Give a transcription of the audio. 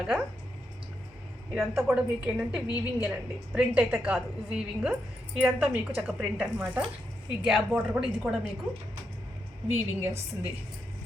ఇదంతా కూడా మీకు ఏంటంటే వీవింగేనండి, ప్రింట్ అయితే కాదు, వీవింగ్. ఇదంతా మీకు చక్క ప్రింట్ అనమాట. ఈ గ్యాప్ బార్డర్ కూడా ఇది కూడా మీకు వీవింగే వస్తుంది.